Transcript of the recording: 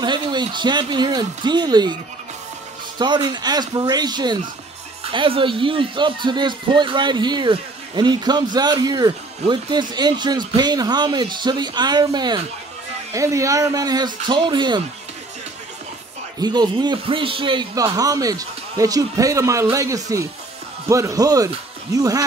Heavyweight champion here in DLeague, starting aspirations as a youth up to this point right here. And he comes out here with this entrance paying homage to the Iron Man. And the Iron Man has told him, he goes, we appreciate the homage that you pay to my legacy, but Hood, you have